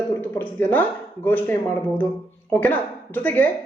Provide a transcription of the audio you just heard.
ತುರ್ತು ಪರಿಸ್ಥಿತಿಯನ್ನ ಘೋಷಣೆ ಮಾಡಬಹುದು. ಓಕೆನಾ? ಜೊತೆಗೆ.